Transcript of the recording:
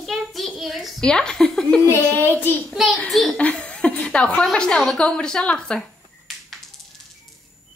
Ik heb die eerst. Ja? Nee, die. Nee, die. Nou, gooi maar snel, dan komen we er snel achter.